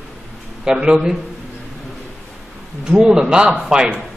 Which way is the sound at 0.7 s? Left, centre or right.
Centre.